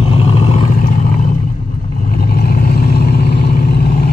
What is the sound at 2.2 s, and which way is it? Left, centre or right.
Vehicle, left.